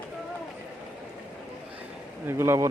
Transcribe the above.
এগুলো আবার।